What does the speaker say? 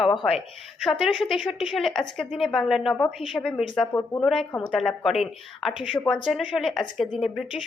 পাওয়া হয়। 1763 সালে আজকের দিনে বাংলার নবাব হিসাবে মীরজাফর পুনরায় ক্ষমতা লাভ করেন। 1855 সালে আজকের দিনে ব্রিটিশ।